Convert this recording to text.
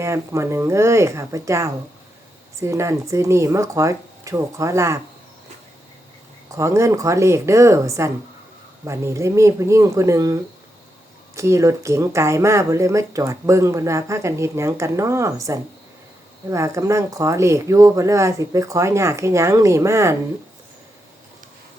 หม้อนึ่งเอ้ย ข้าพเจ้าชื่อนั่นชื่อนี่ มาขอโชคขอลาภ ขอเงินขอเลขเด้อ ว่าซั่น บัดนี้เลยมีผู้หญิงผู้หนึ่งขี่รถเก๋งกายมา เพิ่นเลยมาจอดเบิ่ง เพิ่นว่าพากันเฮ็ดหยังกันน้อ ว่าซั่น เลยว่ากำลังขอเลขอยู่ เพิ่นเลยว่าสิไปขอยากเฮ็ดหยังนี่ มา